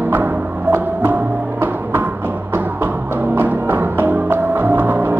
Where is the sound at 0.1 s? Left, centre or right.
Right.